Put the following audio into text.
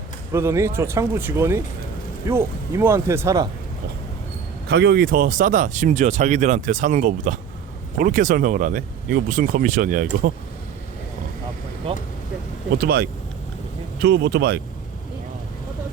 그러더니 저 창구 직원이 요 이모한테 사라. 가격이 더 싸다. 심지어 자기들한테 사는 거보다. 그렇게 설명을 하네. 이거 무슨 커미션이야 이거? 아, 보니까? Motorbike. Two motorbike.